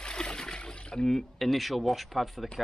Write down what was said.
An initial wash pad for the car.